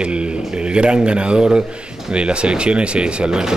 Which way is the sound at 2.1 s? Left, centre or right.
Right.